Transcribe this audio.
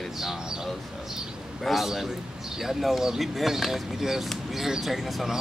Get it done, ho. So basically, y'all know what we been in this. We here taking this on a